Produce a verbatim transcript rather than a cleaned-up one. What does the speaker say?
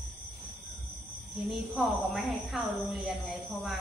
ทีนี้พ่อก็ไม่ให้เข้าโรงเรียนไงเพราะว่า